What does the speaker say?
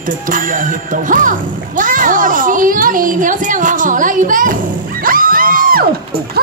好，哇，是哦，你要这样哦，好，来预备。